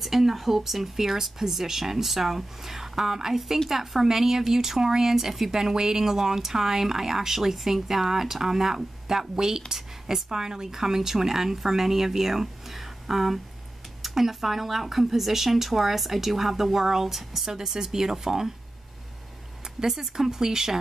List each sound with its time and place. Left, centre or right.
0.0 s speech: centre
19.8 s speech: centre